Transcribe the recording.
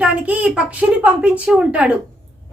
ఈ పక్షిని పంపించి ఉంటాడు.